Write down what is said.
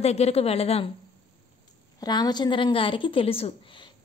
దగ్గరకు వెళదాం. రామచంద్రం గారికి తెలుసు.